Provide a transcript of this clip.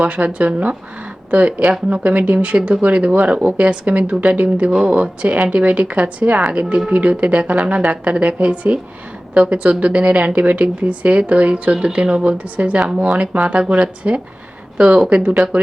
বসার জন্য। তো এখন ওকে আমি ডিম সেদ্ধ করে দেবো। আর ওকে আজকে আমি দুটা ডিম দেবো। ও হচ্ছে অ্যান্টিবায়োটিক খাচ্ছে, আগের দিন ভিডিওতে দেখালাম না, ডাক্তার দেখাইছি। তো ওকে 14 দিনের অ্যান্টিবায়োটিক দিয়েছে। তো এই 14 দিন ও বলতেছে যে আম্মু অনেক মাথা ঘোরাচ্ছে, তো ওকে দুটা করে।